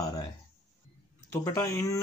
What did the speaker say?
रहा है। तो बेटा इन